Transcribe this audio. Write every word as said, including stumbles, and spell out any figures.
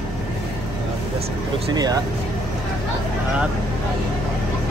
Nah, kita duduk sini ya. Nah.